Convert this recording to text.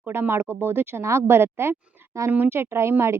ಕೂಡ ಮಾಡ್ಕೋಬೋದು, ಚೆನ್ನಾಗಿ ಬರುತ್ತೆ. ನಾನು ಮುಂಚೆ ಟ್ರೈ ಮಾಡಿದ್ದೆ.